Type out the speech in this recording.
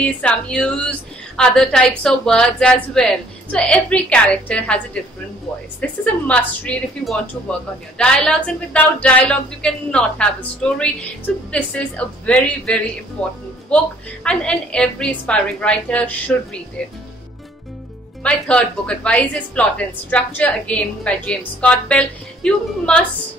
Some use other types of words as well. So every character has a different voice. This is a must read if you want to work on your dialogues, and without dialogues you cannot have a story. So this is a very, very important book, and every aspiring writer should read it. My third book advice is Plot and Structure, again by James Scott Bell. You must